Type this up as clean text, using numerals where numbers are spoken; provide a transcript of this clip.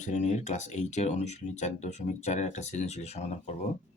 শ্রেণীর ক্লাস 8-এর অনুশীলনী 4.4-এর একটা সৃজনশীল সমাধান করব।